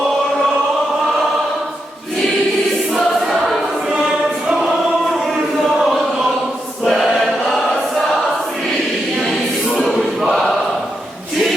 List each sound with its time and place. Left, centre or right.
2.9 s choir: centre
3.9 s choir: centre
5.7 s chant: centre
6.8 s choir: centre
9.7 s a sound: centre